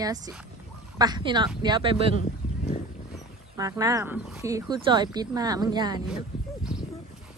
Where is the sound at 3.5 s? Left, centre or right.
Centre.